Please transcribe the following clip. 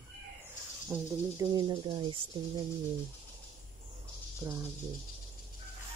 Ang dumi-dumi na, guys. Tingnan niyo. Grabe.